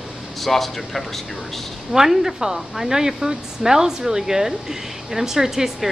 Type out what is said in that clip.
Sausage and pepper skewers. Wonderful. I know your food smells really good, and I'm sure it tastes very